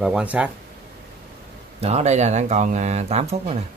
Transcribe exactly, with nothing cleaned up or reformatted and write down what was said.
Và quan sát. Đó, đây là đang còn tám phút rồi nè.